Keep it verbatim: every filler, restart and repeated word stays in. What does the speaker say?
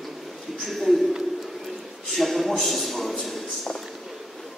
I przy tej świadomości społeczeństwa.